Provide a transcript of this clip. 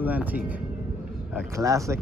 Antique, a classic.